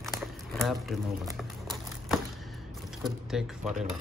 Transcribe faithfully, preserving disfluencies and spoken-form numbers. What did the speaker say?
Wrap removal. It could take forever.